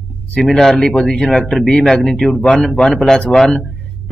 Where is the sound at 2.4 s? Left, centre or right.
Centre.